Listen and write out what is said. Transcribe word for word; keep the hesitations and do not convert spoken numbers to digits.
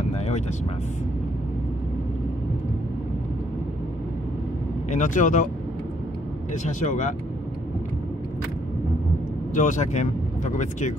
案内をいたします。え後ほど車掌が乗車券特別急行。